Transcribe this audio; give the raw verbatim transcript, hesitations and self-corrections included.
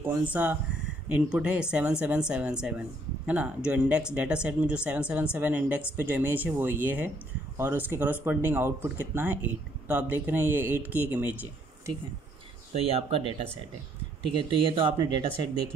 कौन सा इनपुट है, seven seven seven seven है ना। जो index data set में जो seven seven seven index पे जो इमेज है वो ये है, और उसके करस्पॉन्डिंग आउटपुट कितना है, एट। तो आप देख रहे हैं ये एट की एक इमेज है, ठीक है। तो ये आपका डेटा सेट है, ठीक है। तो ये तो आपने डेटा सेट देख।